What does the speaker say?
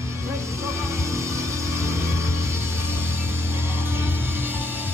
Thank you so much.